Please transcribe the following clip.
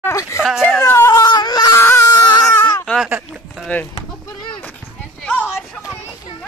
Krama!